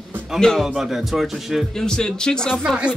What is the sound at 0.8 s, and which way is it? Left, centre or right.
Speech, centre.